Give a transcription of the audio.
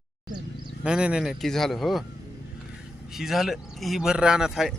नाही नाही नाही नाही, ती झालं हो, ही झालं, ही भर रानात आहे.